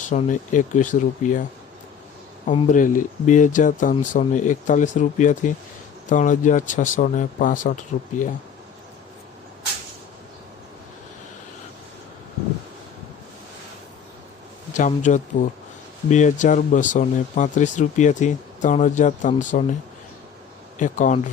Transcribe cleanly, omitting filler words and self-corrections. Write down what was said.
821 રૂપિયા. અમરેલી 2341 રૂપિયાથી 3665 રૂપિયા. જામજોધપુર 2235 રૂપિયાથી 3351.